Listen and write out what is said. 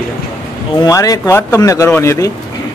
હું મારે એક વાત તમને કરવાની હતી.